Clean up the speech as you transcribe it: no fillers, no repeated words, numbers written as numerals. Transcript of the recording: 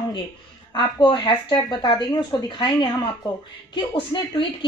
होंगे, आपको हैशटैग बता देंगे, उसको दिखाएंगे हम आपको कि उसने ट्वीट किया।